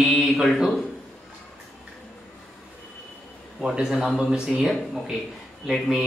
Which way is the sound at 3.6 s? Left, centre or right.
Right.